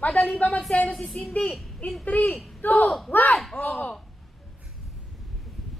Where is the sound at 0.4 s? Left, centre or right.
Left.